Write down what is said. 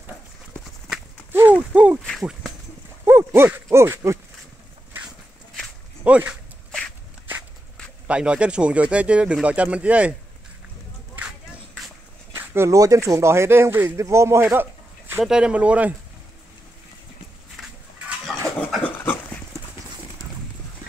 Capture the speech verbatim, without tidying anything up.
Ui ui ui ui ui ui ui. Tránh đòi chân xuống rồi chứ đừng đòi chân mình chứ. Cứ lùa chân xuống đỏ hết đấy, không phải vô mô hết đó. Lên trên đây mà lùa đây.